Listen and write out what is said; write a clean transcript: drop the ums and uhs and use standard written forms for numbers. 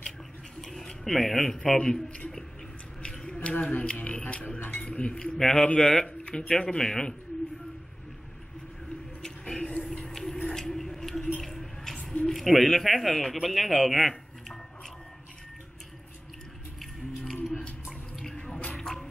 Cái mè nó thơm. Mẹ thơm ghê á, chết cái mè. Cái vị nó khác hơn là cái bánh tráng thường ha.